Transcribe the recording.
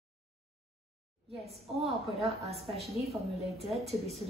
Yes, all our products are specially formulated to be suitable.